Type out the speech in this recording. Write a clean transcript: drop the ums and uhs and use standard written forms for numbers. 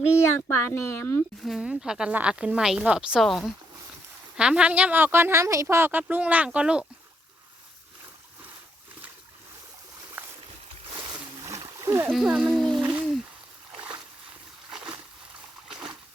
เรียกป่าแหนม อื้อหือพากันละขึ้นใหม่อีกรอบสอง หามหามย้ำออกก่อนหามให้พ่อกับลุงล่างก่อนลูก เพื่อมันมี